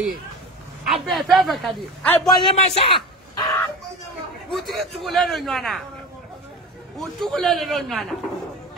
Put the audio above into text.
Ye. A bɛɛ fɛn fɛn ka di. A ye bɔ ɲɛma sa. Butigi tugulen don ɲɔgɔn na. U tugulen de don ɲɔgɔn na.